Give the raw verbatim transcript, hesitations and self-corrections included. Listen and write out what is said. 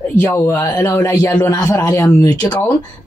ያው እላዩ ላይ ያለውን አፈር አሊያም ጭቃውን።